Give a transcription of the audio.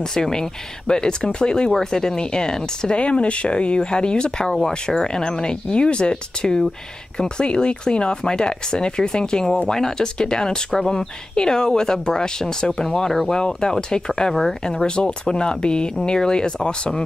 Consuming, but it's completely worth it in the end. Today I'm going to show you how to use a power washer, and I'm going to use it to completely clean off my decks. And if you're thinking, well, why not just get down and scrub them, you know, with a brush and soap and water? Well, that would take forever and the results would not be nearly as awesome.